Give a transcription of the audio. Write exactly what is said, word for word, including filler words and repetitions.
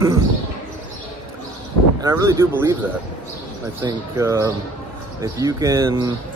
And I really do believe that. I think um, if you can